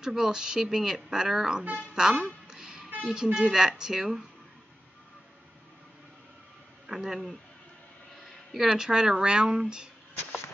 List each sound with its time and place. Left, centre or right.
0.0 s speech: centre
1.8 s music: centre
3.0 s speech: centre
6.9 s speech: centre
8.6 s speech: centre